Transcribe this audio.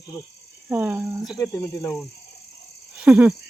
हा. कसं पेते मिठी लावून.